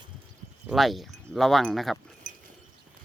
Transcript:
ไล่ระวังนะครับ